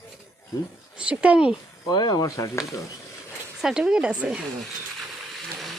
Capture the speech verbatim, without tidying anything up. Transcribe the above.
হুম? শিখতাইনি? ওই আমার সার্টিফিকেট আছে। সার্টিফিকেট আছে।